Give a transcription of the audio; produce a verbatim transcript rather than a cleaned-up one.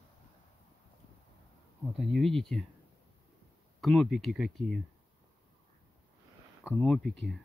Вот они, видите? Кнопики какие. Кнопики.